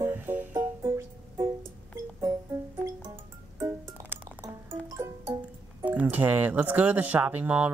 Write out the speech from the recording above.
Okay, let's go to the shopping mall.